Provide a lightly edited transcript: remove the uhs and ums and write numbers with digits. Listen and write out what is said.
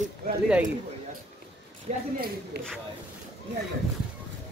चली जाएगी।